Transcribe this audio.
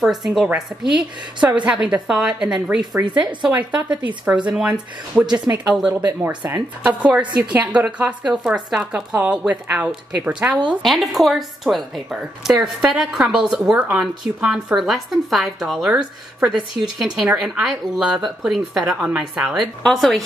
For a single recipe, so I was having to thaw it and then refreeze it. So I thought that these frozen ones would just make a little bit more sense. Of course, you can't go to Costco for a stock up haul without paper towels and of course, toilet paper. Their feta crumbles were on coupon for less than $5 for this huge container, and I love putting feta on my salad. Also, a